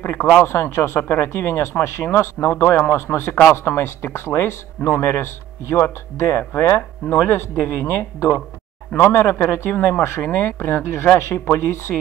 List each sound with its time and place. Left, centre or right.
0.0 s speech: left
6.5 s speech: left